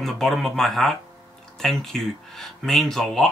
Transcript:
From the bottom of my heart, thank you. Means a lot.